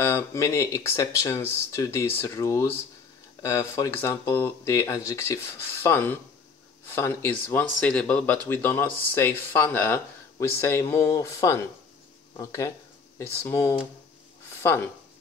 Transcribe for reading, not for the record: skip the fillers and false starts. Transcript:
Many exceptions to these rules. For example, the adjective fun. Fun is one syllable, but we do not say funner, we say more fun. Okay, it's more fun.